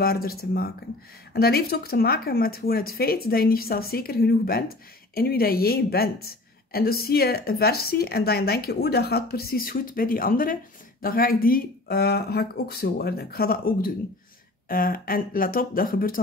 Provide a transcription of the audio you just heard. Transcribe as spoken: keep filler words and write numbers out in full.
Te maken. En dat heeft ook te maken met gewoon het feit dat je niet zelfzeker genoeg bent in wie dat jij bent. En dus zie je een versie en dan denk je: oh, dat gaat precies goed bij die andere. Dan ga ik die uh, ga ik ook zo worden. Ik ga dat ook doen. Uh, en let op, dat gebeurt.